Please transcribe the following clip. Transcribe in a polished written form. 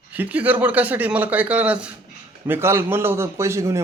इतकी गडबड कशासाठी मला काय कळणार. मी काल म्हणलं होतं पैसे घेऊन ये.